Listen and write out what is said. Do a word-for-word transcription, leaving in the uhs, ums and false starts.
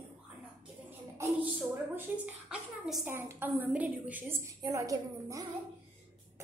You are not giving him any sort of wishes. I can understand unlimited wishes. You're not giving him that.